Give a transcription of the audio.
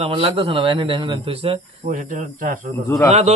আমার লাগতেছে না ভাই, এনে এনে থইছে। জোড়া। না।